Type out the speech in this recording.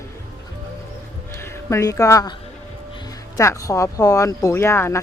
มะลิก็ จะขอพรปู่ย่านะ